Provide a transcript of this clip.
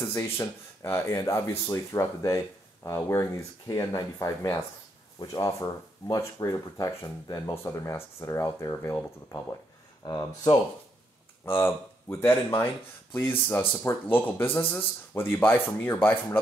And obviously throughout the day wearing these KN95 masks, which offer much greater protection than most other masks that are out there available to the public. With that in mind, please support local businesses, whether you buy from me or buy from another.